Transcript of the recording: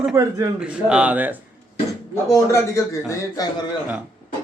പരിചയമുണ്ട്. ആ, അതെ. അപ്പൊ ഓണ്ടർ അടിക്കൊക്കെ ക്യാമറ. ആ.